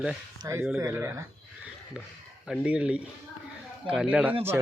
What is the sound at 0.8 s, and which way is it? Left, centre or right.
Speech, right.